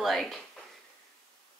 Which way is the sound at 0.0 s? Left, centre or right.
Centre.